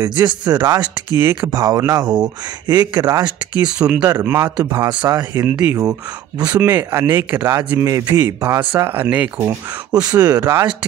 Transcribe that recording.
जिस राष्ट्र की एक भावना हो, एक राष्ट्र की सुंदर मातृभाषा हिंदी हो, उसमें अनेक राज्य में भी भाषा अनेक हो, उस राष्ट्र।